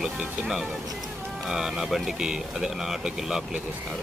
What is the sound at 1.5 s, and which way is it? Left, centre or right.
Speech, centre.